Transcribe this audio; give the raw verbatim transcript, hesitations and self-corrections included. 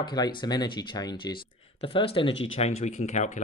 Calculate some energy changes. The first energy change we can calculate.